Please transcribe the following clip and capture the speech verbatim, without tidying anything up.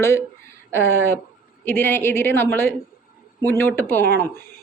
ഇതിനെ എതിരെ നമ്മൾ മുന്നോട്ട് പോകണം.